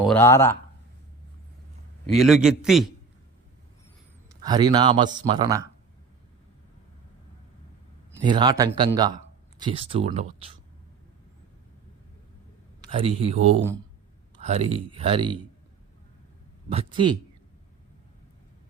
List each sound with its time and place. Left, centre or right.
0.0 s speech: centre
2.0 s a man's voice: centre
4.4 s a man's voice: centre
8.2 s speech: centre
12.9 s speech: centre
16.7 s a man's voice: centre